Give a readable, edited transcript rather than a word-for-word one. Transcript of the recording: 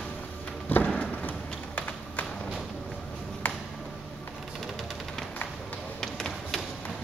(no speech)